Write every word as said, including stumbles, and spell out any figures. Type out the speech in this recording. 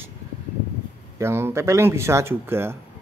Yang T P-Link bisa juga.